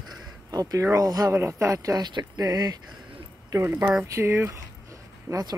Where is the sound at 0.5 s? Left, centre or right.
Right.